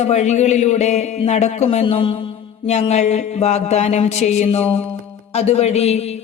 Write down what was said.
വഴികളിലൂടെ നടക്കുമെന്നും ഞങ്ങൾ വാഗ്ദാനം ചെയ്യുന്നു. അതുവഴി.